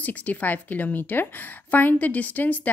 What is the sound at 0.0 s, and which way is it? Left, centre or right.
A woman's voice, left.